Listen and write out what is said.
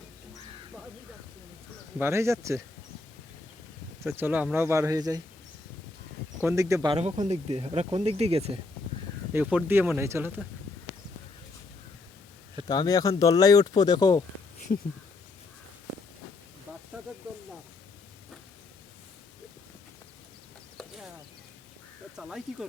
বার হয়ে যাচ্ছে। তো চলো আমরাও বার হয়ে যাই। কোন দিক দিয়ে বার হবো, কোন দিক দিয়ে? ওরা কোন দিক দিয়ে গেছে? এই উপর দিয়ে মনে হয়। চলো তো। তো আমি এখন দোলনায় উঠবো, দেখো বাচ্চাদের দোলনা। চালাই কি করে?